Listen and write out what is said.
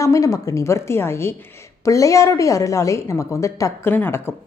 எல்லாமே நமக்கு நிவர்த்தியாகி பிள்ளையாருடைய அருளாலே நமக்கு வந்து டக்குன்னு நடக்கும்.